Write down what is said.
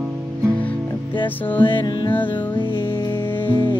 I guess I'll wait another week.